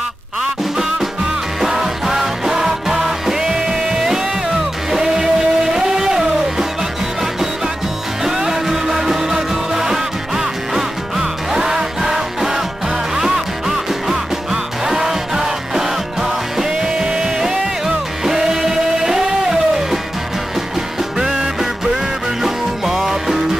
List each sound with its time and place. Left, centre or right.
0.4 s music: centre
8.2 s music: centre
16.6 s music: right
17.4 s music: centre
21.2 s music: centre